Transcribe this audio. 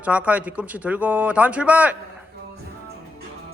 정확하게 뒤꿈치 들고 다음 출발!